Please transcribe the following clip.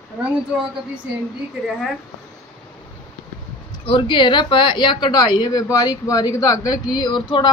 रंग जो है कति सेम दिख रहा है। और घेरे पे या कढ़ाई है बे बारीक बारीक धागे की, और थोड़ा।